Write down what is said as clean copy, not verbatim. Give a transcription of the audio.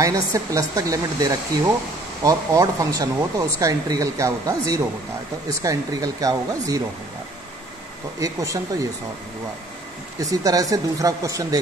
Minus से plus तक limit दे रखी हो और ऑड फंक्शन हो तो उसका इंटीग्रल क्या होता है, जीरो होता है। तो इसका इंटीग्रल क्या होगा, जीरो होगा। तो एक क्वेश्चन तो ये सॉल्व हुआ। इसी तरह से दूसरा क्वेश्चन देख।